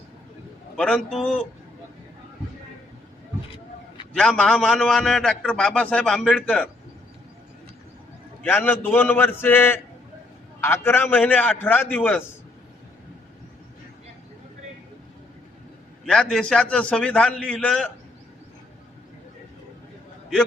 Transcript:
परंतु ज्या महामानवानं डॉक्टर बाबासाहेब आंबेडकर यानं 2 वर्षे 11 महिने 18 दिवस या देशाचं संविधान लिहिलं.